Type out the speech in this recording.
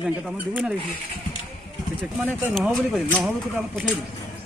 বেংকেতো আমাক দিবই নালাগিছিলে। মানে তই নহ'ব বুলি কৈছিল, নহ'ব বুলি কৈ আমাক পঠিয়াই দিলে।